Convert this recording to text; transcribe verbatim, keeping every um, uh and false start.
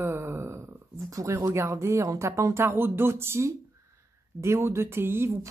Euh, vous pourrez regarder en tapant tarot Doti, D O D T I, vous